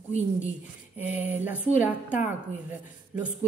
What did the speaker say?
Quindi la Sura At-Takwir,